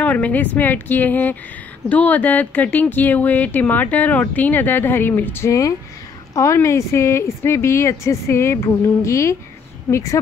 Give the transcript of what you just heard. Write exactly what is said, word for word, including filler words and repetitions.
और मैंने इसमें ऐड किए हैं दो अदद कटिंग किए हुए टमाटर और तीन अदद हरी मिर्चें और मैं इसे इसमें भी अच्छे से भूनूंगी। मिक्सअप।